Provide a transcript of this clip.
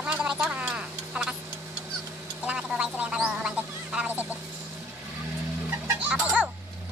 Mga dumiretso, mga kalakas. Kailangan natin pababain sila yan bago umabante para maging safety. Okay, go!